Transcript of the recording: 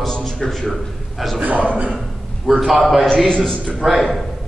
In Scripture as a father. We're taught by Jesus to pray.